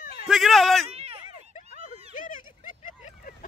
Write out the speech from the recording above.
Pick it up. Like.